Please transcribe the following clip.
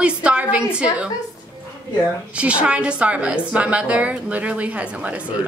Starving too. Yeah. She's trying to starve us. My mother literally hasn't let us eat.